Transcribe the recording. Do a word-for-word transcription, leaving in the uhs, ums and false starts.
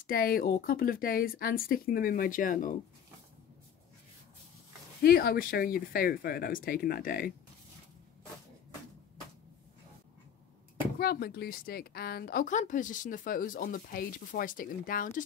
Day or couple of days and sticking them in my journal. Here I was showing you the favourite photo that was taken that day. Grab my glue stick and I'll kind of position the photos on the page before I stick them down, just